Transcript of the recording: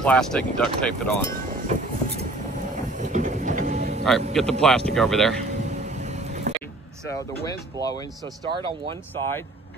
Plastic and duct tape it on. All right, get the plastic over there. So the wind's blowing, so start on one side.